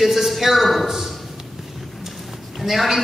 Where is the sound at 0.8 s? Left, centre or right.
Centre.